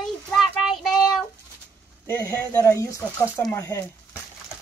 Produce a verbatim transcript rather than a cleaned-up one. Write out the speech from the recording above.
That right now. The hair that I use for customer hair.